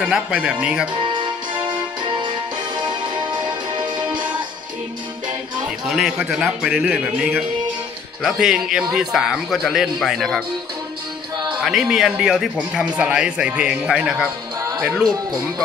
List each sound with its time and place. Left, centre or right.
0.0 s speech: centre
1.1 s music: right
5.9 s a man's voice: centre
6.9 s speech: centre
8.2 s a man's voice: centre
11.6 s speech: centre